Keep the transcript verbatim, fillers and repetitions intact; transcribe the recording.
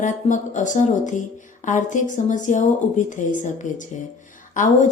નકારાત્મક અસરોથી આર્થિક સમસ્યાઓ ઊભી થઈ શકે છે. આવો.